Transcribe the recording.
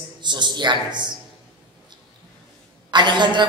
sociales. Alejandra.